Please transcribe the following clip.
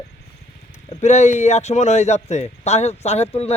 প্রায় 100 মণ হয়ে যাচ্ছে চাষের তুলনায়।